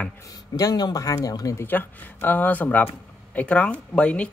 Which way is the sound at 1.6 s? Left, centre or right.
Left.